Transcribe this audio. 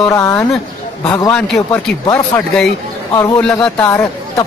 दौरान भगवान के ऊपर की बर्फ हट गई और वो लगातार।